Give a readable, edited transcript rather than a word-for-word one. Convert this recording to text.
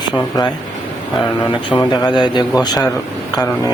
সময় প্রায়, কারণ অনেক সময় দেখা যায় যে ঘষার কারণে।